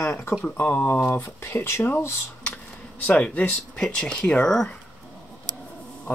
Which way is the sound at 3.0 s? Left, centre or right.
Left.